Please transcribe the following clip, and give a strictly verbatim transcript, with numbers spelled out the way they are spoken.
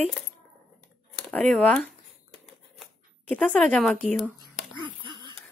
अरे वाह, कितना सारा जमा की हो।